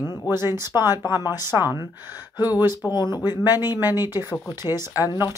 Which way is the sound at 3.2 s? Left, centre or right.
Left.